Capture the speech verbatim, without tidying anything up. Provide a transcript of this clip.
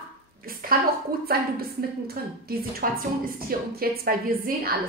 Es kann auch gut sein, du bist mittendrin. Die Situation ist hier und jetzt, weil wir sehen alles.